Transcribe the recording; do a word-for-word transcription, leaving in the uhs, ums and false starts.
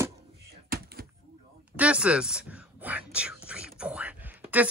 This is one, two, three, four. This